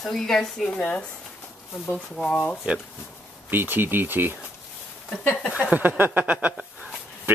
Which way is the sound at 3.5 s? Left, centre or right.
Right.